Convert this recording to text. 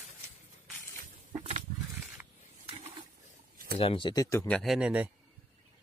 Bây giờ mình sẽ tiếp tục nhặt hết lên đây.